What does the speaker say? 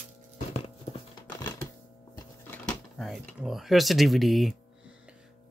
Alright, well, here's the DVD.